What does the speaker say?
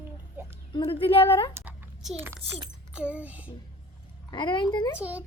മൃദുല പറ. ആരാ വാങ്ങി തന്നെ?